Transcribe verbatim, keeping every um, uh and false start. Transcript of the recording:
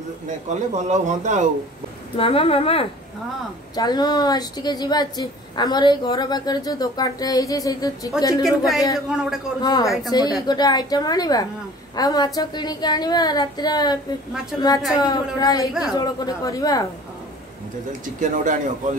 କଲେ ଭଲ ହୁଅନ୍ତା। ଆଉ ମାମା, ମାମା। ହଁ। ଚାଲୁନୁ ଆଜି ଟିକେ ଯିବା। ଆମର ଏଇ ଘର ପାଖରେ ଯୋଉ ଦୋକାନଟା ହେଇଛି, ସେଇ ଯୋଉ ଚିକେନ ଚିକେନ fry କଣ ଗୋଟେ କରୁଛି। ହଁ, ସେଇ ଗୋଟେ ଆଇଟମ ଆଣିବା, ଆଉ ମାଛ କିଣିକି ଆଣିବା। ରାତିରେ ମାଛ ମାଛ ଫ୍ରାଏ ହେଇକି ଝୋଳ ଗୋଟେ କରିବା। ଆଉ ଚିକେନ ଗୋଟେ ଆଣିବ।